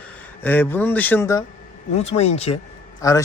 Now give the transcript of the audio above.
Bunun dışında unutmayın ki araç